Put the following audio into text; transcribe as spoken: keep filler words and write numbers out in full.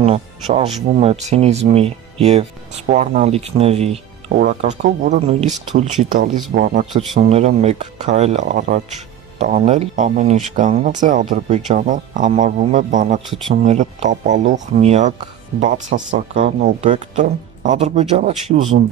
Շարժվում է ցինիզմի եւ սպառնալիքների օրակարգով, որը նույնիսկ թույլ չի տալիս բանակցությունները մեկ քայլ առաջ տանել։ Ամեն ինչ կանգնած է, Ադրբեջանը համարվում է բանակցությունները տապալող միակ բացասական օբյեկտը։ Ադրբեջանը չի ուզում։